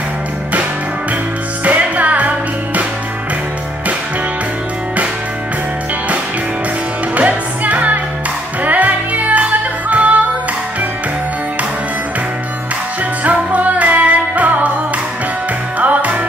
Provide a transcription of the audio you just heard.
Stand by me. When the sky that you look upon should tumble and fall, all the